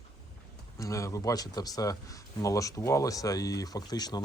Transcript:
Ви бачите, все налаштувалося і фактично.